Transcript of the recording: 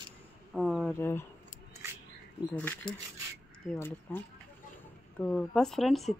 और इधर देखिए ये वाले प्लांट। तो बस फ्रेंड्स।